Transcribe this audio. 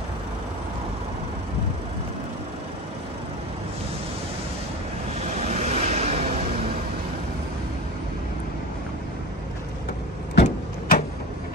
(no speech)